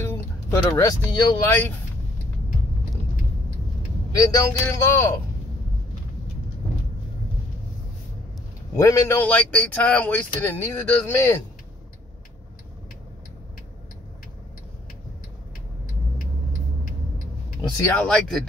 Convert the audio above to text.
For the rest of your life, then don't get involved. Women don't like their time wasted, and neither does men. Well, see, I like the